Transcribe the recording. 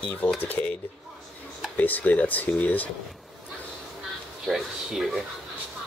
Evil Decade. Basically, that's who he is. It's right here.